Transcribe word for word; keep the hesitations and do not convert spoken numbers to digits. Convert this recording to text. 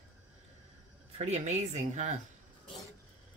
Pretty amazing, huh?